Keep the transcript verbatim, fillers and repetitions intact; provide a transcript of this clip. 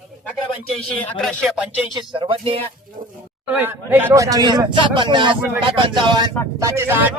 अकरा पंच्याऐंशी, अकराशे पंच्याऐंशी सर्वज्ञ. सात पंचवीस, सात पन्नास, सात पंचावन्न, सातशे साठ.